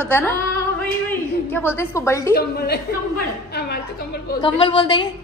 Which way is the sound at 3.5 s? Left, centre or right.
Left.